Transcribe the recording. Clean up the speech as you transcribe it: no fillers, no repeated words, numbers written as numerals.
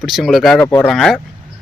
பிடிச்சவங்களுக்காக போடுறாங்க.